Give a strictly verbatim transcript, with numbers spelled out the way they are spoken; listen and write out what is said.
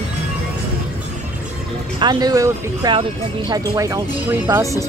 I knew it would be crowded when we had to wait on three buses.